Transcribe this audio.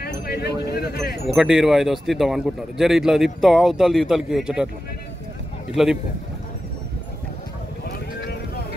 1.25 వస్తే ఇద్దాం అనుకుంటున్నారు. జర ఇట్లా తిప్పుతావా అవతల ఇవతలకి వచ్చేటట్లు ఇట్లా తిప్పు.